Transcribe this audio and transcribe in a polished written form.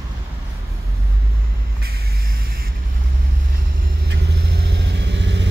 (no speech)